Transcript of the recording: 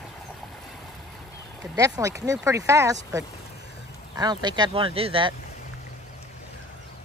Could definitely canoe pretty fast, but I don't think I'd want to do that.